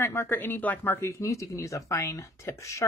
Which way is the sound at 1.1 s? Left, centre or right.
Left.